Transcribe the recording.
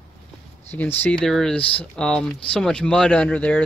As you can see, there is so much mud under there.